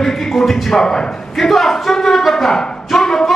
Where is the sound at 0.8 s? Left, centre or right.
Centre.